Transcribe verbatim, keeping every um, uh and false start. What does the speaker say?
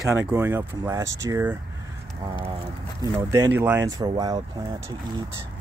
Kind of growing up from last year. Um, you know, dandelions for a wild plant to eat.